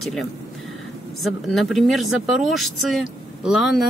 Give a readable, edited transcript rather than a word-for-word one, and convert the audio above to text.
Например, запорожцы, Ланос.